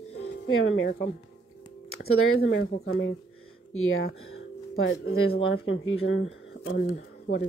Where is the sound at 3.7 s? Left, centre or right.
Left.